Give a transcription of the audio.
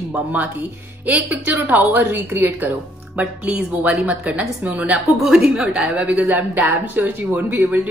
मम्मा की एक पिक्चर उठाओ और रिक्रिएट करो, बट प्लीज वो वाली मत करना जिसमें उन्होंने आपको गोदी में उठाया हुआ है, because I am damn sure she won't be able to.